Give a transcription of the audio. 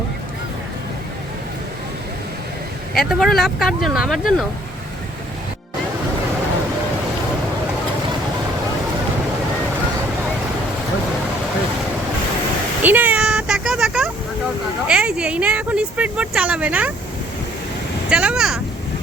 এত বড় লাভ কার জন্য? আমার জন্য? ইনায়া তাকাও তাকাও, এই যে ইনায়া এখন স্পিড বোট চালাবে না? চালাবা?